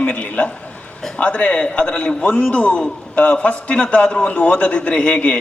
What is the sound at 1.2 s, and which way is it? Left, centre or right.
A man's voice, left.